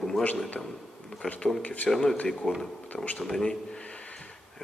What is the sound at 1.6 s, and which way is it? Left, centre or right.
Speech, left.